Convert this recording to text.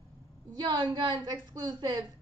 Young Guns exclusives,